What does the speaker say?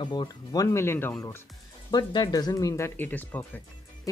About 1 million downloads. But that doesn't mean that it is perfect.